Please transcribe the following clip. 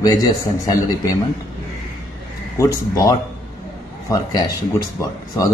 Wages and salary payment, goods bought for cash, goods bought. So அது.